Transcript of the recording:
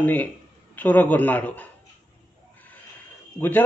చూరగొన్నాడు.